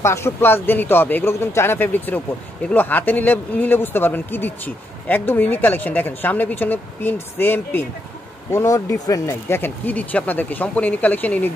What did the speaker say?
500 plus দিয়ে নিতে হবে। এগুলো কিন্তু চায়না ফেব্রিক্সের উপর, এগুলো হাতে নিলে নিলে বুঝতে পারবেন কি দিচ্ছি। একদম ইউনিক কালেকশন। দেখেন সামনে পিছনে print same print, কোনো ডিফারেন্ট নাই। দেখেন কি দিচ্ছি আপনাদেরকে, সম্পূর্ণ unique collection, unique.